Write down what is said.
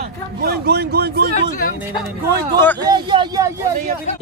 Going, going, going, going, going. Going, going. Yeah.